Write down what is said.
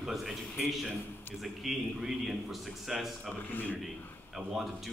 Because education is a key ingredient for success of a community. I want to do